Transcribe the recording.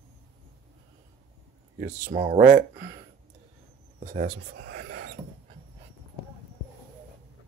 Here's the small rat. Let's have some fun.